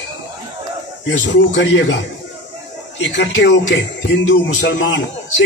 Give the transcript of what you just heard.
ये ज़रूर करिएगा, इकट्ठे होके हिंदू मुसलमान।